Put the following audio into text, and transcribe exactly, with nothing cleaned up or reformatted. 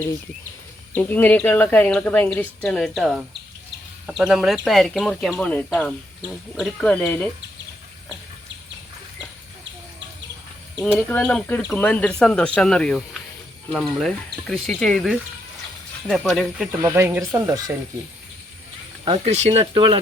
എനിക്കിങ്ങനെയൊക്കെയുള്ള കാര്യങ്ങളൊക്കെ ഭയങ്കര ഇഷ്ടമാണ് കേട്ടോ. അപ്പം നമ്മൾ പേരയ്ക്ക മുറിക്കാൻ പോണ് കേട്ടോ. ഒരു കൊലയിൽ ഇങ്ങനെയൊക്കെ നമുക്ക് എടുക്കുമ്പോൾ എന്തൊരു സന്തോഷമാണെന്നറിയോ? നമ്മൾ കൃഷി ചെയ്ത് ഇതേപോലെയൊക്കെ കിട്ടുമ്പോൾ ഭയങ്കര സന്തോഷം എനിക്ക്. ആ കൃഷി നട്ട് വളർത്തി.